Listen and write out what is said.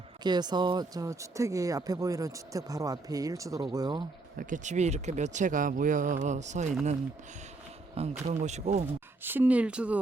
여기에서 저 주택이 앞에 보이는 주택 바로 앞이 일주도로고요. 이렇게 집이 이렇게 몇 채가 모여서 있는 그런 곳이고, 신리 일주도.